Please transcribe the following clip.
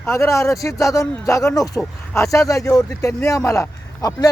अगर आरक्षित जागा जागा नसतो, अशा जागेवरती त्यांनी आम्हाला आपल्या.